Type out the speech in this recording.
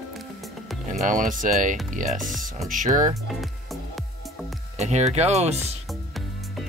And I want to say yes, I'm sure. And here it goes.